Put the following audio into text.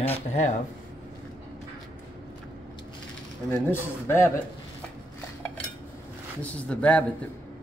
Have to have. And then this is the Babbitt. This is the Babbitt that